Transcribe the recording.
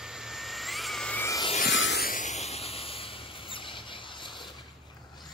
(no speech)